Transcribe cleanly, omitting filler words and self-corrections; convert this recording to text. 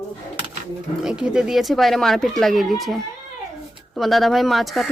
খেতে দিয়েছে, বাইরে মারপিট লাগিয়ে দিয়েছে। তোমার দাদাভাই মাছ কাটলো।